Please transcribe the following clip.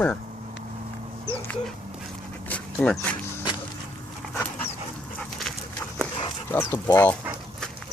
Here. Come here. Drop the ball.